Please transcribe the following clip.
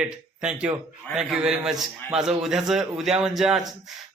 Thank you, thank you very much. माझं उद्याचं, उद्या म्हणजे आज.